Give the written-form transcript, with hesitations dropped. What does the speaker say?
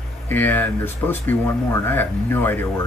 And there's supposed to be one more, and I have no idea where.